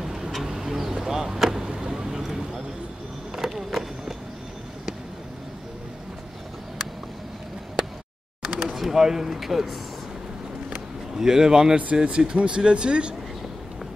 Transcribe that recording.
Սիրեցի հայրենիքս։ Երևանն էլ սիրեցի, դու սիրեցիր։